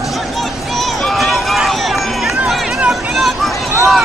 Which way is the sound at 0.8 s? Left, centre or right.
Centre.